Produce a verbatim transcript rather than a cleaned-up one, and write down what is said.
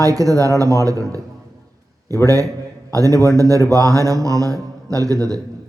സഹായിക്കുന്ന ധാരാളം ആളുകളുണ്ട്. ഇവിടെ അതിന് വേണ്ടുന്ന ഒരു വാഹനം ആണ് നൽകുന്നത്.